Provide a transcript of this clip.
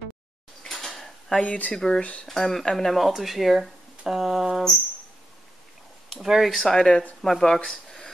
Hi YouTubers, I'm M&M Alters here. Very excited, my box.